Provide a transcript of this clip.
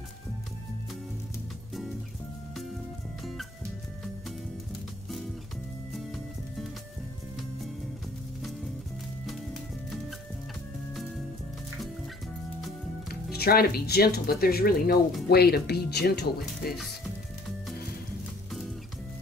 Trying to be gentle, but there's really no way to be gentle with this.